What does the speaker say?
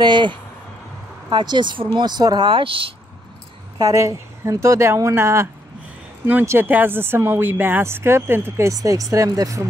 Acest frumos oraș care întotdeauna nu încetează să mă uimească, pentru că este extrem de frumos.